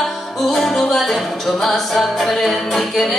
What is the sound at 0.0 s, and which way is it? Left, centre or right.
Music, centre.